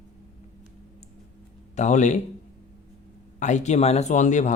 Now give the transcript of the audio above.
তাহলে আইকে -1 দিয়ে ভাগ।